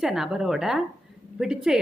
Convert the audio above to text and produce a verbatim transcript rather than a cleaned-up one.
நபரோட பிடிச்ச.